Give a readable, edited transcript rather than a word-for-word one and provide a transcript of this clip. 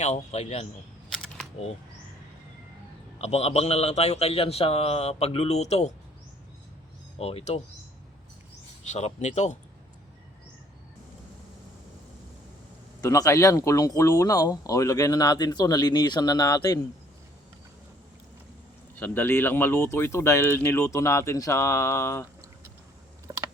Oh, kailan oh. Oh. Abang-abang na lang tayo kailan sa pagluluto. Oh, ito. Sarap nito. Ito na kailan, kulong-kulo na oh. Oh, ilagay na natin ito, nalinisan na natin. Sandali lang maluto ito dahil niluto natin sa